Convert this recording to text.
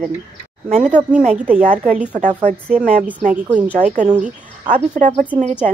मैंने तो अपनी मैगी तैयार कर ली फटाफट से। मैं अब इस मैगी को एंजॉय करूँगी। आप भी फटाफट से मेरे चैनल।